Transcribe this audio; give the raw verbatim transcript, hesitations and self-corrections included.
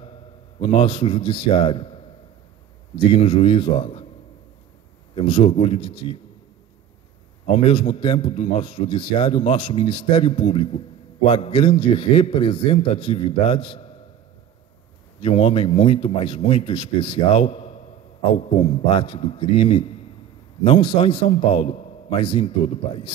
O nosso judiciário, digno juiz Ola, temos orgulho de ti. Ao mesmo tempo do nosso judiciário, nosso Ministério Público, com a grande representatividade de um homem muito, mas muito especial ao combate do crime, não só em São Paulo, mas em todo o país.